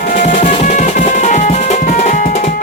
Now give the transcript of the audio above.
(no speech)